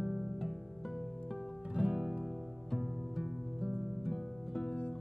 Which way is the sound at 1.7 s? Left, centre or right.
Centre.